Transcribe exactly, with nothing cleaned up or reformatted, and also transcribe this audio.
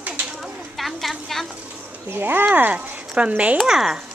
Come, come, come. Yeah, from Maya.